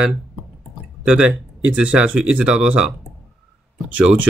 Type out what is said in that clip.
对不对？一直下去，一直到多少？99。